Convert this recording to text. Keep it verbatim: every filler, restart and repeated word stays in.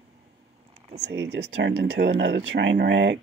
You can see he just turned into another train wreck.